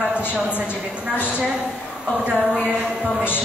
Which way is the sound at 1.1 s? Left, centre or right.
Left.